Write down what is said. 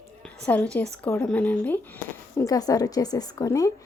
Serve చేసుకోవడమేనండి. ఇంకా serve చేసేసుకొని.